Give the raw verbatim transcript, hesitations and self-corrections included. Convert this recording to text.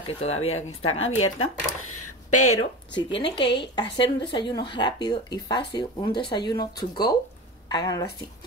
Que todavía están abiertas. Pero si tienen que ir a hacer un desayuno rápido y fácil, un desayuno to go, háganlo así.